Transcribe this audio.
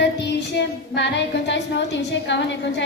312 39 9 351 39.